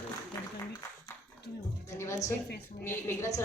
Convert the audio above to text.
धन्यवाद सर. मी मेघराज सर.